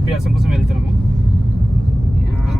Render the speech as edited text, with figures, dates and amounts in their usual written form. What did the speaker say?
దర్శనం కోసం వెళ్తున్నాము.